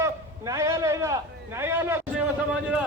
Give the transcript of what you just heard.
ನ್ಯಾಯಾಲಯ ಸೇವಾ ಸಮಾಜದ.